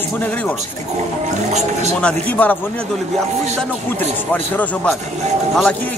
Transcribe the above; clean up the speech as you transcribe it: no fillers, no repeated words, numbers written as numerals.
Που είναι γρήγορος. Η μοναδική παραφωνία του Ολυμπιακού ήταν ο Κούτρης, ο αριστερός ο μπακ. Αλλά εκεί.